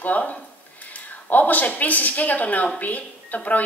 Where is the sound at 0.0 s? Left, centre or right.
Left.